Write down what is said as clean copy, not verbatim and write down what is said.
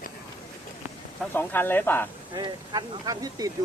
ทั้งสองคันเลยป่ะ คันที่ติดอยู่